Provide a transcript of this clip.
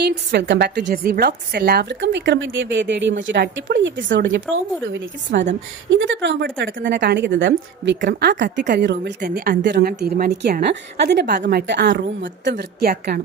Welcome back to Jessy vlogs. എല്ലാവർക്കും വിക്രമിന്റെയും വേദയുടെയും മറ്റൊരു അടിപൊളി എപ്പിസോഡിന്റെ പ്രോമോ റൂമിലേക്ക് സ്വാഗതം. ഇന്നത്തെ പ്രോമോ തുടക്കം തന്നെ കാണിക്കുന്നത് വിക്രം ആ കത്തിക്കരിഞ്ഞ റൂമിൽ തന്നെ അന്തിറങ്ങാൻ തീരുമാനിക്കുകയാണ്. അതിന്റെ ഭാഗമായിട്ട് ആ റൂം മൊത്തം വൃത്തിയാക്കുകയാണ്.